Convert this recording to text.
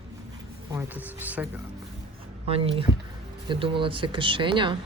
Ой, це все. А, ні. Я думала, це кишеня.